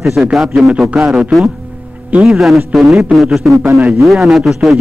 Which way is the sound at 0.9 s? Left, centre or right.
Right.